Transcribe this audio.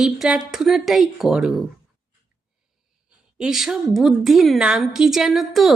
এই প্রার্থনাটাই করো। এসব বুদ্ধির নাম কি জানো তো?